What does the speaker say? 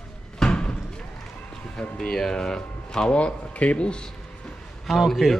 You have the power cables. Ah, okay.